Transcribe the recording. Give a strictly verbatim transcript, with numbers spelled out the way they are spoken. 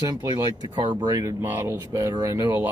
Simply like the carbureted models better. I know a lot.